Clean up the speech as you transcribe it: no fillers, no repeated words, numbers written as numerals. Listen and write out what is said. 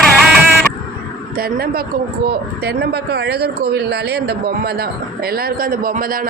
தென்னம்பாக்கம் அழகர் கோவில்னாலே அந்த பொம்மை தான். எல்லாருக்கும் அந்த பொம்மை தான்.